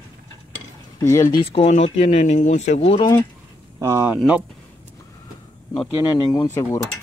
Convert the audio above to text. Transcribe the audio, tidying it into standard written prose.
Y el disco no tiene ningún seguro. No, no tiene ningún seguro.